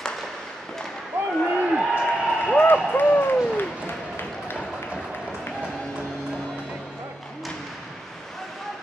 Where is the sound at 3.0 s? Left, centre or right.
Left.